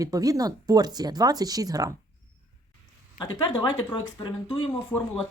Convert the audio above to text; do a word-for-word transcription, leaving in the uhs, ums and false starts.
Відповідно, порція двадцять шість грам. А тепер давайте проекспериментуємо формула.